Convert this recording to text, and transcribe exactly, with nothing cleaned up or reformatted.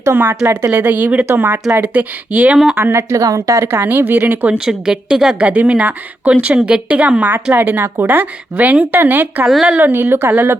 మాట్లాడితే లేదా ఈవిడతో మాట్లాడితే ఏమో అన్నట్లుగా ఉంటారు. కానీ వీరిని కొంచెం గట్టిగా గదిమినా, కొంచెం గట్టిగా మాట్లాడినా కూడా వెంటనే కళ్ళల్లో నీళ్లు కళ్ళల్లో.